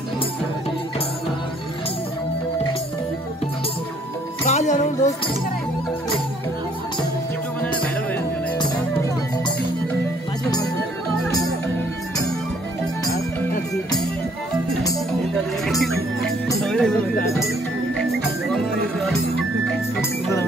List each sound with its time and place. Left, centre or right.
4.5 s music: left
7.6 s music: centre
15.6 s music: centre
18.5 s music: centre
20.0 s music: centre